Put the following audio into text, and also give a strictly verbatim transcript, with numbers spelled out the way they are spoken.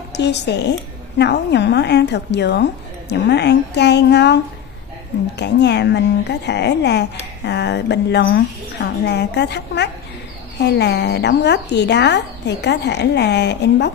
Chia sẻ nấu những món ăn thực dưỡng, những món ăn chay ngon. Cả nhà mình có thể là à, bình luận hoặc là có thắc mắc hay là đóng góp gì đó thì có thể là inbox.